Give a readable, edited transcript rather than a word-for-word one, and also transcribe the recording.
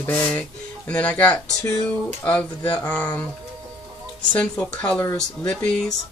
Bag. And then I got two of the Sinful Colors lippies.